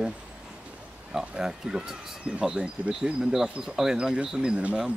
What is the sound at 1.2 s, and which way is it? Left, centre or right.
Speech, centre.